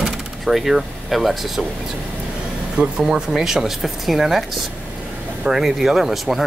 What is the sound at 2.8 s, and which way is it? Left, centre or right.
Speech, right.